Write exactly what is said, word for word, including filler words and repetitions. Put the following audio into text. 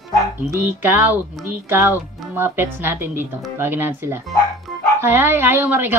Hindi ikaw, hindi ikaw. Yung mga pets natin dito. Tawagin natin sila. Ay, ay, ayaw marigaw.